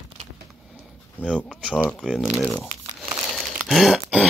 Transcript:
Milk chocolate in the middle.